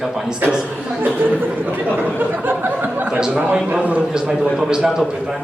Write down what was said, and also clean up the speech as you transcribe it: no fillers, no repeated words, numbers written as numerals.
Pani z kiosku. Także na moim blogu również znajdą odpowiedź na to pytanie.